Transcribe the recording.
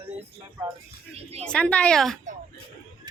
Saan tayo?